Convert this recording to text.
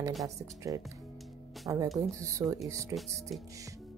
An elastic thread, and we are going to sew a straight stitch.